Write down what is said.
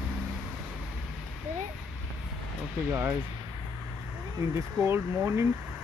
Okay guys, in this cold morning.